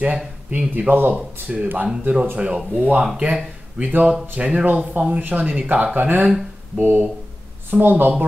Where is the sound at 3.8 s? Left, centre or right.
Right.